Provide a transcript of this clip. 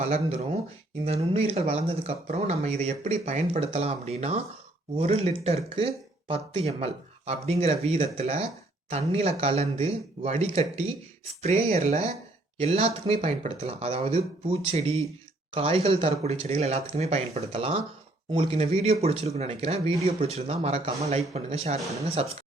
வளர்ந்துரும். இந்த நுண்ணுயிர்கள் வளர்ந்ததுக்கப்புறம் நம்ம இதை எப்படி பயன்படுத்தலாம் அப்படின்னா, 1 லிட்டருக்கு 10 ml அப்படிங்கிற வீதத்தில் தண்ணியில் கலந்து வடிகட்டி ஸ்ப்ரேயரில் எல்லாத்துக்குமே பயன்படுத்தலாம். அதாவது பூச்செடி, காய்கள் தரக்கூடிய செடிகள் எல்லாத்துக்குமே பயன்படுத்தலாம். உங்களுக்கு இந்த வீடியோ பிடிச்சிருக்குன்னு நினைக்கிறேன். வீடியோ பிடிச்சிருந்தா மறக்காமல் லைக் பண்ணுங்கள், ஷேர் பண்ணுங்கள், சப்ஸ்கிரைப்.